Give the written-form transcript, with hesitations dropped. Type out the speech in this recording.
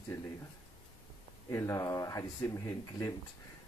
Det er lækkert? Eller har de simpelthen glemt,